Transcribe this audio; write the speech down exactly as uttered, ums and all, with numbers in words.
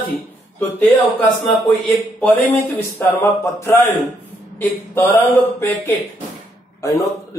નથી, તો તે અવકાશના કોઈ એક પરિમિત વિસ્તારમાં પથરાયેલું એક તરંગ પેકેટ, એનો.